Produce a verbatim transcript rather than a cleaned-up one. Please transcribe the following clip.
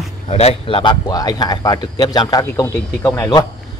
Ở đây là bác của anh Hải và trực tiếp giám sát cái công trình thi công này luôn.